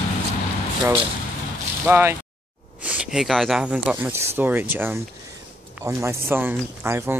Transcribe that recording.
Throw it. Bye. Hey guys, I haven't got much storage on my phone. I've only